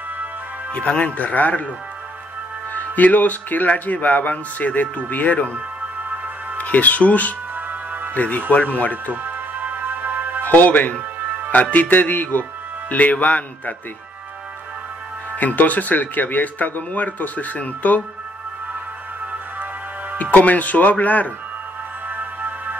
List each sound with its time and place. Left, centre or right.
0.7 s speech: left
2.7 s speech: left
6.0 s music: right
6.6 s speech: left
7.5 s music: right
8.1 s speech: left
9.1 s music: right
10.4 s speech: left
15.3 s speech: left
20.2 s speech: left
22.1 s music: right